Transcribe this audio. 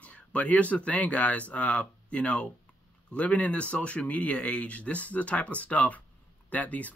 But here's the thing, guys, you know, living in this social media age, this is the type of stuff that these